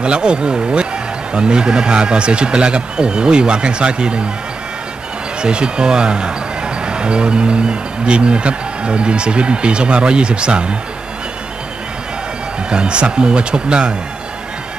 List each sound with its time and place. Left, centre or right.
0.0 s speech: right
5.4 s speech: right
12.6 s speech: right